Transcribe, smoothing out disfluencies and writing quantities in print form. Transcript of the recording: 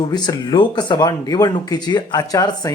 24 लोकसभा निवडणुकीची आचारसंहिता.